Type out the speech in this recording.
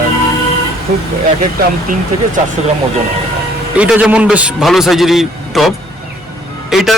খুব এক একটা আম 300 থেকে 400 গ্রাম ওজন হয়। এইটা যেমন বেশ ভালো সাইজেরই টব, এইটা।